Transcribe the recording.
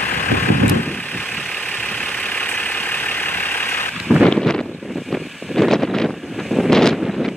(no speech)